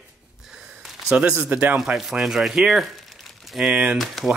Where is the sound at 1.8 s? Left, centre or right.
Centre.